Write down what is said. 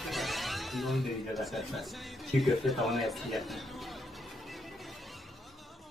Şimdi onu deneyeceğiz arkadaşlar. Çiğ köfte tavana yaptı.